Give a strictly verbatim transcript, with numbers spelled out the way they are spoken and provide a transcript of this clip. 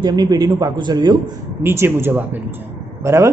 તેમની પેઢીનું પાકું સરવૈયું નીચે મુજબ આપેલું છે, બરાબર?